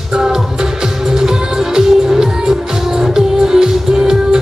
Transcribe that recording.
Happy life, I'll be with you.